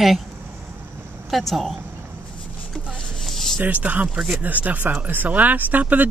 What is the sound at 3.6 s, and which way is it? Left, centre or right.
Speech, right.